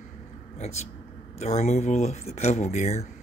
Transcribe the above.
That's the removal of the bevel gear.